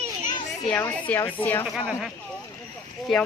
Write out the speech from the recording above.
เสียวเสียวเสียว เสียว.